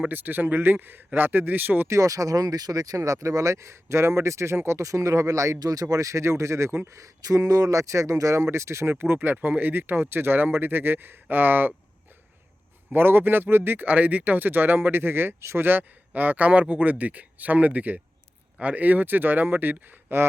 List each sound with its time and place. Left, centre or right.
0.1 s speech: right
1.9 s speech: right
7.0 s speech: right
12.9 s speech: right
15.6 s speech: right